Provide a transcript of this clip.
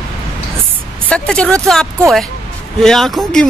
सख्त जरूरत तो आपको है। ये आंखों की।